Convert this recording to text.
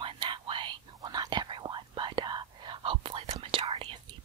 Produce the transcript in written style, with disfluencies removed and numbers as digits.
That way. Well, not everyone, but hopefully the majority of people.